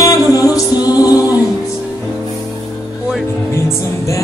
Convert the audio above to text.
A lot of storms. Made some bad.